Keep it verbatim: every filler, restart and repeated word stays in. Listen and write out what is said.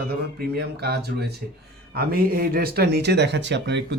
অসাধারণ প্রিমিয়াম কাজ রয়েছে। আমি এই ড্রেসটা নিচে দেখাচ্ছি, আপনারা একটু।